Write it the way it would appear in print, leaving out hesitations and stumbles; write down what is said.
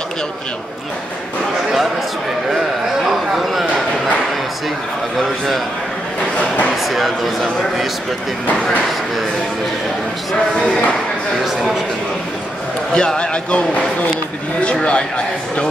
Que é o treino? Para se pegar, eu vou na manha, eu sei, agora eu já comecei a dosar muito isso para ter meus ajudantes sem machucar nada. Yeah, I go a little bit easier. I can